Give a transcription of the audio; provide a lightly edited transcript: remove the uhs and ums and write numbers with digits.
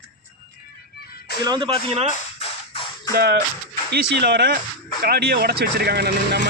இதில் வந்து பார்த்தீங்கன்னா இந்த ஈசியில் வர காடியை உடச்சி வச்சுருக்காங்க. நம்ம.